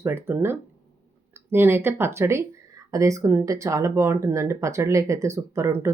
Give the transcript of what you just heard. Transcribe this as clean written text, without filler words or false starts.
పెడుతున్నా. నేనైతే పచ్చడి అది వేసుకుంటే చాలా బాగుంటుందండి. పచ్చడిలోకి అయితే సూపర్ ఉంటుంది.